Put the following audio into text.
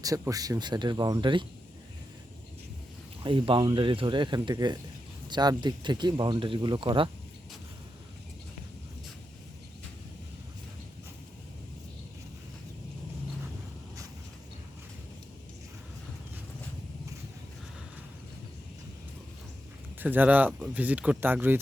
হচ্ছে পশ্চিম সাইডের বাউন্ডারি। এই বাউন্ডারি ধরে এখান থেকে চারদিক থেকে বাউন্ডারিগুলো করা। যারা ভিজিট করতে আগ্রহী।